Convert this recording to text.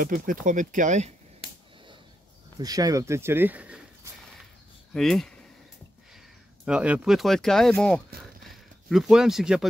À peu près 3 mètres carrés. Le chien il va peut-être y aller. Vous voyez? Alors il y a à peu près 3 mètres carrés. Bon, le problème c'est qu'il n'y a pas